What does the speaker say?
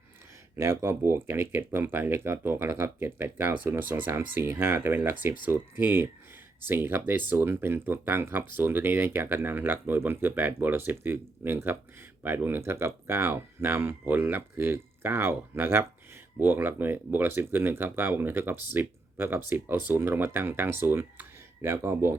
แล้วก็บวกจากเลข7เพิ่มไปเลข9ตัวกันแล้วครับ7 8 9 0 1 2 3 4 5แต่เป็นหลัก10สูตรที่ 4 ครับได้0เป็นตัวตั้งครับ0ตัวนี้ได้จากการนำหลักหน่วยบนคือ8บวกหลัก10คือ1ครับ8บวก1เท่ากับ9นำผลลัพธ์คือ9นะครับบวกหลักหน่วยบวกหลัก10คือ1ครับ9บวก1เท่ากับ10เท่ากับ10เอา0ลงมาตั้งตั้ง0แล้วก็บวก